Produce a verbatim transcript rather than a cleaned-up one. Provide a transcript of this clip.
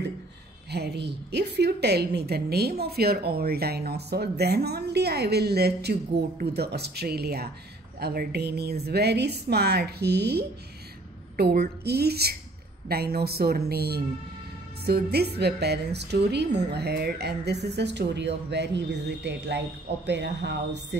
Harry, if you tell me the name of your old dinosaur, then only I will let you go to the Australia. Our Danny is very smart. He told each dinosaur name. So this way parent story move ahead, and this is a story of where he visited, like Opera House.